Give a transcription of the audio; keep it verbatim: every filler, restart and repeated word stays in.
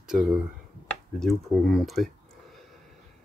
Euh, vidéo pour vous montrer.